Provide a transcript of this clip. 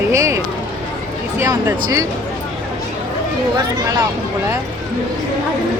ஏ ஈஸியாக வந்தாச்சு. 2 ஹவர்ஸ்க்கு மேலே ஆகும் போல்.